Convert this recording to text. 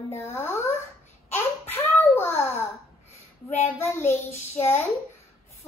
Honor and power. Revelation.